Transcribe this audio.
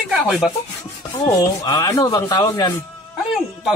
Kahoy ba to? Oo, ano bang tawag yan? Ano yung tawag?